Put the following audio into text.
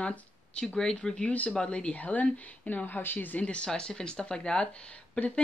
Not too great reviews about Lady Helen, you know, how she's indecisive and stuff like that. But the thing